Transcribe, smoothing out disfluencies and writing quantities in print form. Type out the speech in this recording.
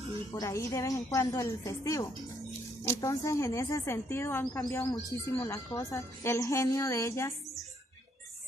Y por ahí de vez en cuando el festivo. Entonces, en ese sentido han cambiado muchísimo las cosas, el genio de ellas.